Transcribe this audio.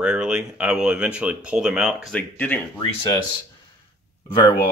Rarely, I will eventually pull them out because they didn't recess very well.